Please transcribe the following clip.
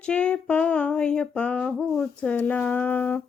पाय पाहू चला.